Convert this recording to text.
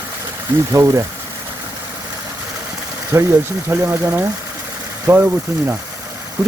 이 겨울에. 저희 열심히 촬영하잖아요. 좋아요 버튼이나.